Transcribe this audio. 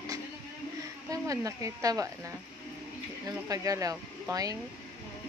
Tamad na kay taba na. Di na makagalaw. Toing.